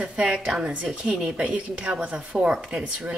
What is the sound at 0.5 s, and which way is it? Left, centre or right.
A woman's voice, centre.